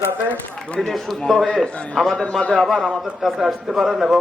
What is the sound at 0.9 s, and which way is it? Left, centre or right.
A man's voice, centre.